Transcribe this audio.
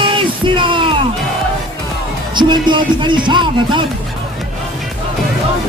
শ্রীরাম। শুভেন্দু অধিকারী স্বাগতম।